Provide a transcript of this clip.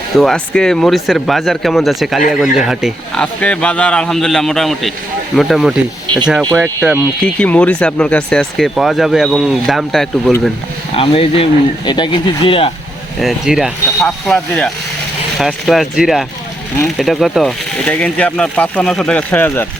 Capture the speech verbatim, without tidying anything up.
তো আজকে মরিচের বাজার কেমন যাচ্ছে কালিয়াগঞ্জ হাটে? আজকে বাজার আলহামদুলিল্লাহ মোটামুটি। মোটামুটি। আচ্ছা, কয়েকটা কি কি মরিচ আপনার কাছে আজকে পাওয়া যাবে এবং দামটা একটু বলবেন। আমি এই যে উম, এটা কিনছি জিরা। হ্যাঁ, জিরা। ফার্স্ট ক্লাস জিরা। ফার্স্ট ক্লাস জিরা। হুম। এটা কত? এটা কিনছি আপনার পাঁচপান্নশো টাকা, ছয় হাজার।